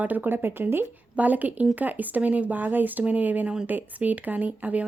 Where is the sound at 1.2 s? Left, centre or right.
Right.